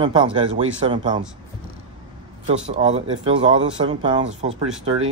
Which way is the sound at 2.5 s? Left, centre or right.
Centre.